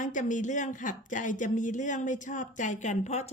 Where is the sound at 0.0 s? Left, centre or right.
Left.